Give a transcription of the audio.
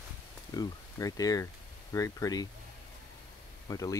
Ooh, right there. Very pretty. With the leaf.